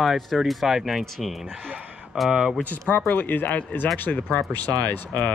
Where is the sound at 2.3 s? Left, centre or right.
Centre.